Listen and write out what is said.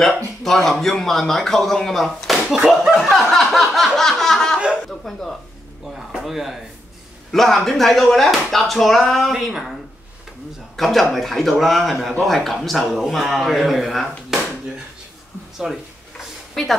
內涵要慢慢溝通噶嘛。到坤哥啦。內涵咯，梗係。內涵點睇到嘅咧？答錯啦。眯埋眼感受。咁就唔係睇到啦，係咪啊？嗰個係感受到嘛，你明唔明啊？ Sorry。必答。